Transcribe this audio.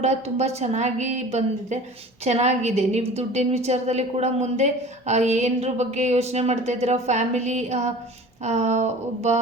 ತುಂಬ ಚೆನ್ನಾಗಿ ಬಂದಿದೆ, ಚೆನ್ನಾಗಿದೆ. ನೀವು ದುಡ್ಡಿನ ವಿಚಾರದಲ್ಲಿ ಕೂಡ ಮುಂದೆ ಏನರ ಬಗ್ಗೆ ಯೋಚನೆ ಮಾಡ್ತಾಯಿದ್ದೀರಾ, ಫ್ಯಾಮಿಲಿ ಒಬ್ಬ.